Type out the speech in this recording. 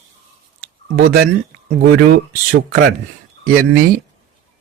ബുധൻ, ഗുരു, ശുക്രൻ എന്നീ